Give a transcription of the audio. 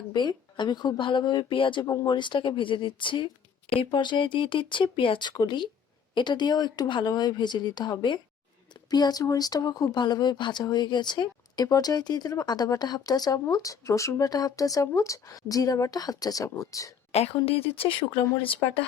লাগবে। আমি খুব ভালোভাবে পেঁয়াজ এবং মরিচটাকে ভেজে দিচ্ছি। এই পর্যায়ে দিয়ে দিচ্ছি পেঁয়াজ কলি। এটা দিয়েও একটু ভালোভাবে ভেজে নিতে হবে। পেঁয়াজ মরিচটা আমার খুব ভালোভাবে ভাজা হয়ে গেছে। এ পর্যায়ে দিয়ে দিলাম আদা বাটা হাফ চা চামচ, রসুন বাটা হাফ চা চামচ, জিরা বাটা হাফ চা চামচ। এখন দিয়ে দিচ্ছি শুকনো মরিচ বাটা।